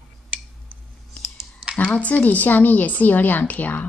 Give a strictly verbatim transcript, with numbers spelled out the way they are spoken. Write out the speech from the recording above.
然后这里下面也是有两条。